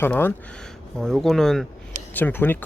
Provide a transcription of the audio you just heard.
원. 요거는 지금 보니까.